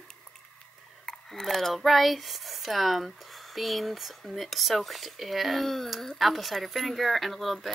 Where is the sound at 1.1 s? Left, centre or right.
Centre.